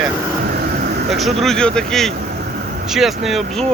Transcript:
Так що, друзі, отакий чесний обзор.